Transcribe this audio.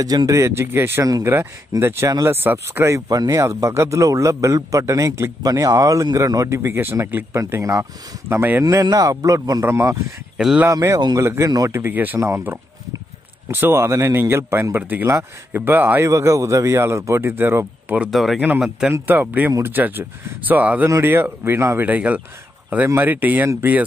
Legendary எஜுகேஷனுங்கிற இந்த சேனலை subscribe பண்ணி அது பக்கத்தில் உள்ள பெல் பட்டனையும் கிளிக் பண்ணி ஆளுங்கிற நோட்டிஃபிகேஷனை கிளிக் பண்ணிட்டீங்கன்னா நம்ம என்னென்ன அப்லோட் பண்ணுறோமோ எல்லாமே உங்களுக்கு நோட்டிஃபிகேஷனாக வந்துடும். ஸோ அதனை நீங்கள் பயன்படுத்திக்கலாம். இப்போ ஆய்வக உதவியாளர் போட்டித் தேர்வை பொறுத்த வரைக்கும் நம்ம 10th அப்படியே முடிச்சாச்சு. ஸோ அதனுடைய வினா விடைகள், அதே மாதிரி TNPSC.